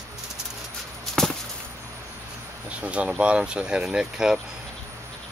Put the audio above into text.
This one's on the bottom, so it had a neck cup.